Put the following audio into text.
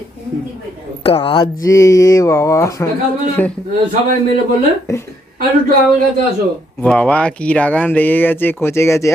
কাজে বাবা। সবাই মিলে বললে আর একটু আমার কাছে আসো। বাবা কি রাগান রেগে গেছে, খচে গেছে।